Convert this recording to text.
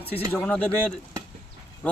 শ্রী শ্রী জগন্নাথদেবের।